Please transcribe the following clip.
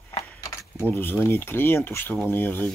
Буду звонить клиенту, чтобы он ее забирал.